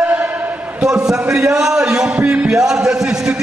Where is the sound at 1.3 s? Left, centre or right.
Centre.